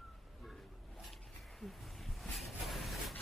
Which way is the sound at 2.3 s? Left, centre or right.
Centre.